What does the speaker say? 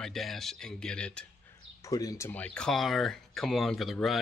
My dash and get it put into my car. Come along for the ride.